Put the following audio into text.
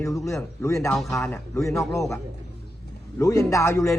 รู้ทุกเรื่อง รู้ยันดาวอังคารอ่ะ รู้ยันนอกโลกอ่ะ รู้ยันดาวยูเร